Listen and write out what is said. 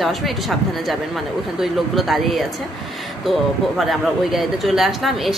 যাওয়ার সময় একটু সাবধানে যাবেন, মানে ওখানে তো ওই লোকগুলো দাঁড়িয়ে আছে। তো পরে আমরা ওই গাড়িতে চলে আসলাম।